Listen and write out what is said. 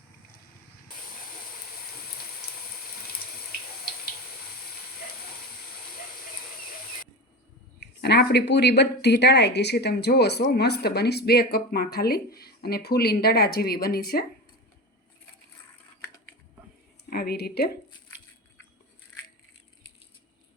અને આપણી પૂરી બધી તળાઈ ગઈ છે, તમે જુઓ છો, મસ્ત બનીશ 2 કપમાં ખાલી, અને ફૂલીને દડા જેવી બની છે આવી રીતે.